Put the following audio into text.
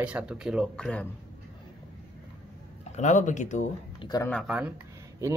1 kg. Kenapa begitu? Dikarenakan ini.